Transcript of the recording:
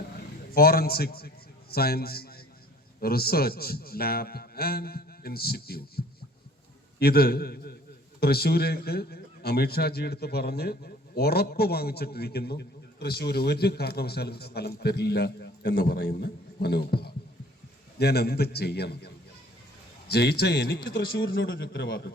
Forensic Science Research Lab and Institute. ഇത് തൃശ്ശൂരേക്ക് അമിത്ഷാജി എടുത്ത് പറഞ്ഞ് ഉറപ്പ് വാങ്ങിച്ചിട്ടിരിക്കുന്നു. തൃശ്ശൂർ ഒരു കാരണവശാലും സ്ഥലം തരില്ല എന്ന് പറയുന്ന മനോഭാവം. ഞാൻ എന്ത് ചെയ്യണം? ജയിച്ച എനിക്ക് തൃശ്ശൂരിനോടൊരു ഉത്തരവാദിത്വം.